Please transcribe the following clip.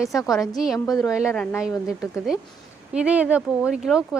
பைசா குறைஞ்சி 80 ரூபாயில் ரன் ஆகி வந்துட்டு இருக்குது. இதே இது அப்போ ஒரு கிலோவுக்கு.